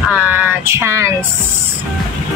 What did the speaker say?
chance.